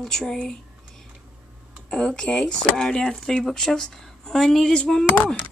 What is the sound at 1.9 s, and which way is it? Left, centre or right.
Speech, centre.